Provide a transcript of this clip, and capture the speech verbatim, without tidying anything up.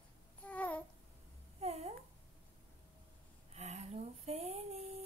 Hallo Feli.